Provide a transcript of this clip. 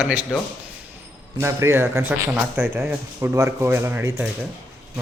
Furnished. ಇನ್ನು pre construction ಆಗ್ತೈತೆ, wood work ಎಲ್ಲ ನಡೀತಾ ಇದೆ.